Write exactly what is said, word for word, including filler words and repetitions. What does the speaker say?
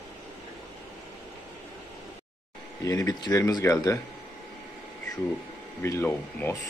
Yeni bitkilerimiz geldi. Şu Willow Moss.